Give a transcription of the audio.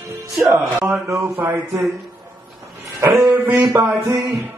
Sure. No fighting. Everybody.